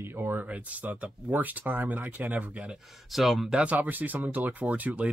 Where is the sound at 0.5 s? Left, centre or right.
Right.